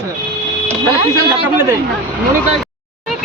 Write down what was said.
তাহলে পিছনে ঝাপটা খুলে দেই। মনিকা।